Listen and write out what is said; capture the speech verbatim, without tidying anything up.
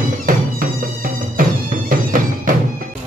(no speech)